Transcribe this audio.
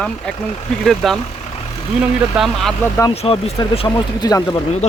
এক নং টিকিটের দাম, দুই নং ইটের দাম, আদলার দাম সহ বিস্তারিত সমস্ত কিছু জানতে পারবেন। তো।